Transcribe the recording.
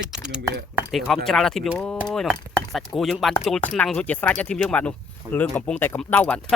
យើងវា ទេខំច្រាលធីមយើងអូយនោះសាច់គោយើងបានចូលឆ្នាំងរួចជាស្រេចហើយធីមយើងបាទនោះភ្លើងកំពុងតែកម្ដៅបាទ។